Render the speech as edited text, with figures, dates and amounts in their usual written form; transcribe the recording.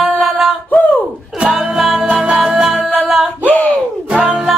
啦啦呼，啦啦啦啦啦啦啦，耶！啦啦。